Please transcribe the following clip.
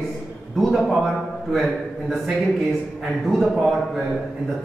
Do the power 12 in the second case and do the power 12 in the